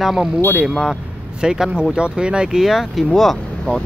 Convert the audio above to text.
Nào mà mua để mà xây căn hộ cho thuê này kia thì mua, có.